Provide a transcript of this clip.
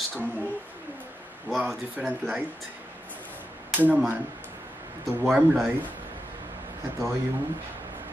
Gusto mo. Wow, different light. Ito naman, ito warm light. Ito yung